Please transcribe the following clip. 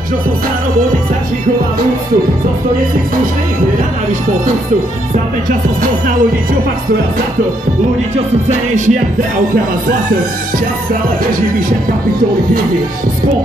Čo som starovodník, starších chovám úctu, zo 110 slušných je rada po tuctu. Za ten čas som spoznal ľudí, čo fakt stoja za to, ľudí, čo sú cennejší jak drahokam a zlato. Čas stále beží, píšem kapitoly knihy.